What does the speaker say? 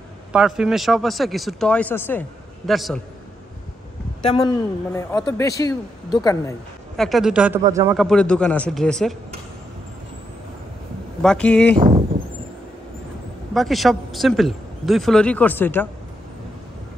পারফিউমের shop আছে, কিছু toys আছে, that's all. তেমন মানে অত বেশি দোকান নাই, একটা দুটো হয়তো বা জামা কাপড়ের দোকান আছে ড্রেসের, বাকি সব সিম্পল। দুই ফ্লোরই করছে এটা।